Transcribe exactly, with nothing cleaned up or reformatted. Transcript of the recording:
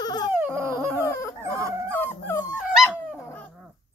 (no speech)